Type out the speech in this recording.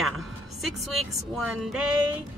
6 weeks, 1 day.